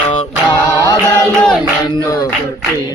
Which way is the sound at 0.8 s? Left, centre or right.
Left.